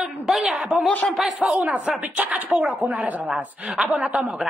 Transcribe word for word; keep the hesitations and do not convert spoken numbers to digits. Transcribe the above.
bo nie, bo muszą państwo u nas zrobić, czekać pół roku na rezonans albo na tomograf.